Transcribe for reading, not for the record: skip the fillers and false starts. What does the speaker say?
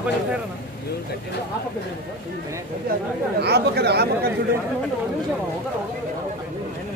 ఆ పక్క.